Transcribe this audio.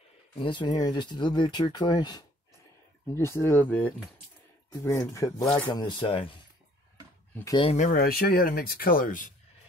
And this one here, just a little bit of turquoise. And just a little bit. We're going to put black on this side. Okay, remember I show you how to mix colors.